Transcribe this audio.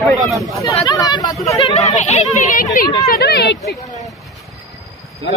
एक पिक, एक पिक, एक पिक।